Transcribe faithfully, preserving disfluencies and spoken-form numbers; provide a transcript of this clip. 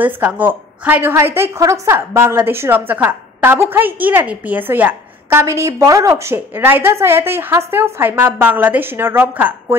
Bwskango haino hai tei khoroksa Bangladeshi romjakha tabukhai Irani P S oya kamini bororok se raida chayatei hasteo phaima Bangladeshi no romkha.